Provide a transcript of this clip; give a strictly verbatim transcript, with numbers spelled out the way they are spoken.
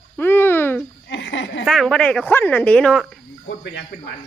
อืมสร้างบ่ได้ก็คนนั่นเด้เนาะ คนเป็นหยังเป็นหมัน